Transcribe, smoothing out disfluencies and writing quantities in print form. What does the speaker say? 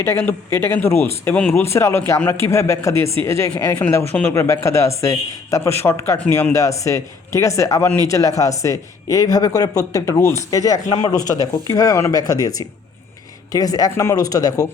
এটা কিন্তু রুলস, এবং রুলসের আলোকে আমরা কীভাবে ব্যাখ্যা দিয়েছি, এই যে এখানে দেখো সুন্দর করে ব্যাখ্যা দেওয়া আছে, তারপর শর্টকাট নিয়ম দেওয়া আছে, ঠিক আছে, আবার নিচে লেখা আছে, এইভাবে করে প্রত্যেকটা রুলস। এই যে 1 নম্বর রুলসটা দেখো কীভাবে আমরা ব্যাখ্যা দিয়েছি, ঠিক আছে। 1 নম্বর রুলসটা দেখো।